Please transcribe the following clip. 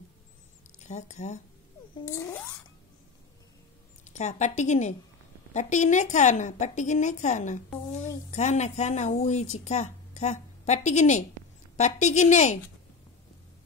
ଖା ଖା ଖା, ପାଟିକି ନେ, ପାଟିକି ନେ, ଖା ନା, ପାଟିକି ନେ, ଖା ନା, ଖା ନା, ଖା ନା, ଉ ହେଇଛି, ଖା ଖା, ପାଟିକି ନେ, ପାଟିକି ନେ।